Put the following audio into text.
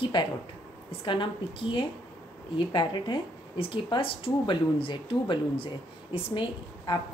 Parrot, इसका नाम पिकी है, ये पैरट है। इसके पास टू बलून्स है, टू बलून्स है। इसमें आपको।